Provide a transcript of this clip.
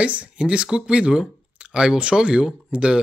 Guys, in this quick video, I will show you the